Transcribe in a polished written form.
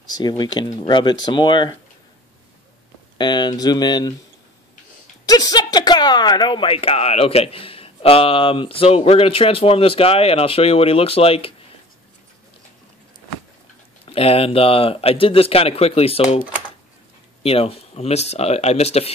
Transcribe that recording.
See if we can rub it some more. And zoom in. Decepticon! Oh my god. Okay. So we're going to transform this guy, and I'll show you what he looks like. And I did this kind of quickly, so, you know, I missed a